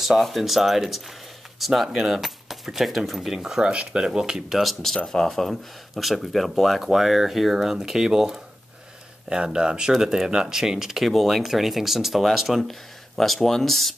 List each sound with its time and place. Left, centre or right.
0.0 s speech: centre
4.8 s speech: centre